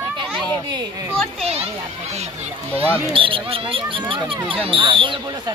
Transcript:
Fourth. बवाल हो जाएगा, कंफ्यूजन हो जाएगा। बोलो बोलो सर।